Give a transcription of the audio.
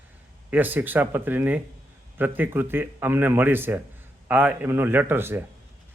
એ શિક્ષાપત્રીની પ્રતિકૃતિ અમને મળી છે. આ એમનું લેટર છે.